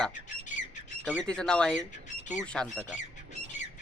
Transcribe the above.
कवितेचं नाव आहे तू शांत का.